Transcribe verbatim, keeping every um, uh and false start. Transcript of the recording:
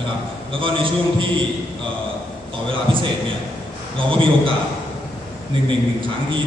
นะครับแล้วก็ในช่วงที่เอ่อต่อเวลาพิเศษเนี่ยเราก็มีโอกาส หนึ่งหนึ่งหนึ่งครั้งที่